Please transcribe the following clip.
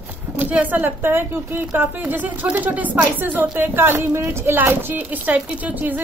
मुझे ऐसा लगता है, क्योंकि काफी जैसे छोटे छोटे स्पाइसेस होते हैं, काली मिर्च, इलायची, इस टाइप की जो चीजें।